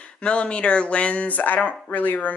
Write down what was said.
Millimeter lens. I don't really